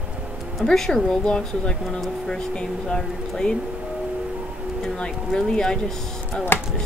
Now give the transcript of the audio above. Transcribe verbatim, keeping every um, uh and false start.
I'm pretty sure Roblox was like one of the first games I ever played. And like really, I just, I like this.